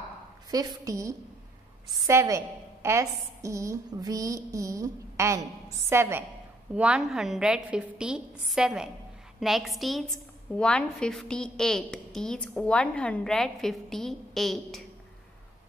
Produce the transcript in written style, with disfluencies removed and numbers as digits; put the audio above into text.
57, S E V E N, 7, 157. Next is 158 is 158.